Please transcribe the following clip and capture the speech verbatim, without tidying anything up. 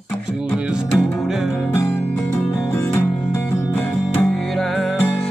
So let's go there.